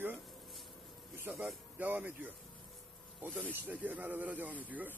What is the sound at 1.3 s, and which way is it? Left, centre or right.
Speech, centre.